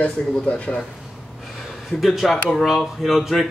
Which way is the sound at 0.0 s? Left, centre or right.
Left.